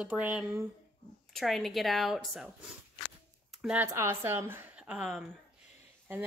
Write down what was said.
The brim trying to get out, so that's awesome. And